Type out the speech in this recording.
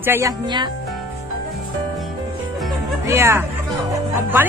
Jayanya. Iya. Balik.